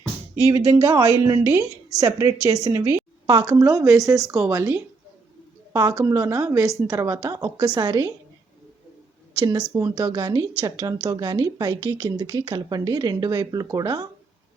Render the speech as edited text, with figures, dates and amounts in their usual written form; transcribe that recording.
ఈ విధంగా ఆయిల్ నుండి సెపరేట్ చేసినవి పాకంలో వేసేసుకోవాలి. పాకంలోన వేసిన తర్వాత ఒక్కసారి చిన్న స్పూన్తో కానీ చట్రంతో కానీ పైకి కిందకి కలపండి. రెండు వైపులు కూడా.